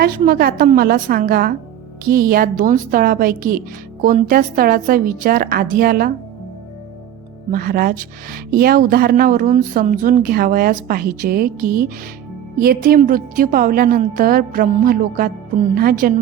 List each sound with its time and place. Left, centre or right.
0.0 s speech: centre
7.5 s speech: centre